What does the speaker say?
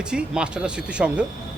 মাস্টারদা স্মৃতিসংঘ।